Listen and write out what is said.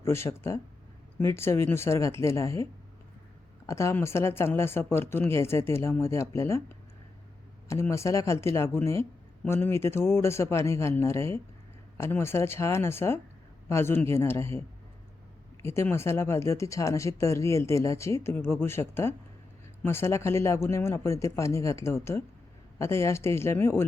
वापरू शकता. मीठ चवीनुसार घातलेलं आहे. आता हा मसाला चांगला असा परतून घ्यायचा आहे तेलामध्ये आपल्याला आणि मसाला खालती लागू नये म्हणून मी इथे थोडंसं पाणी घालणार आहे आणि मसाला छान असा भाजून घेणार आहे. इथे मसाला भाजल्यावरती छान अशी तर्री येईल तेलाची, तुम्ही बघू शकता. मसाला खाली लागू नये म्हणून आपण इथे पाणी घातलं होतं. आता या स्टेजला मी ओले